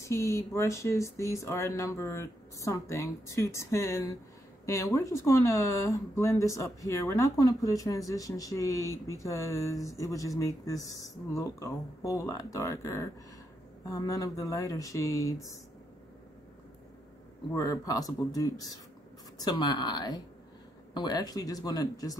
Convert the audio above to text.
Brushes. These are number something, 210. And we're just going to blend this up here. We're not going to put a transition shade because it would just make this look a whole lot darker. None of the lighter shades were possible dupes to my eye. And we're actually just going to just